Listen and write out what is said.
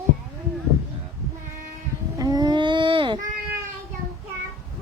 เออ